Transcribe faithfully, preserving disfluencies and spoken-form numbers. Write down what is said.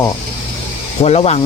ควรระวัง